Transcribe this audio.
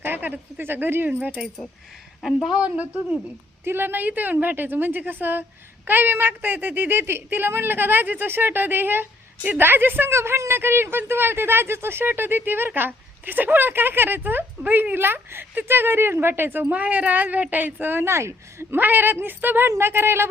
काय करायचं, तिच्या घरी येऊन भेटायचं. आणि भावांना तुम्ही बी तिला ना इथे येऊन भेटायचं. म्हणजे कसं, काय बी मागता येतं ती देते. तिला म्हणलं का दाजीचं शर्ट दे हे, ती दाजी संग भांडणं करीन, पण तुम्हाला ते दाजीचं शर्ट देते बरं का. त्याच्यामुळं काय करायचं, बहिणीला तिच्या घरी येऊन भेटायचं, माहेरात भेटायचं नाही. माहेरात नुसतं भांडणं करायला.